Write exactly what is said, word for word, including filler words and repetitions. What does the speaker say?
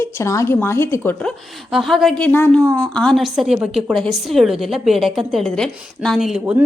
ಚೆನ್ನಾಗಿ ಮಾಹಿತಿ ಕೊಟ್ಟರು. ಹಾಗಾಗಿ ನಾನು ಆ ನರ್ಸರಿಯ ಬಗ್ಗೆ ಕೂಡ ಹೆಸರು ಹೇಳೋದಿಲ್ಲ, ಬೇಡ. ಯಾಕಂತ ಹೇಳಿದರೆ ನಾನಿಲ್ಲಿ ಒಂದು.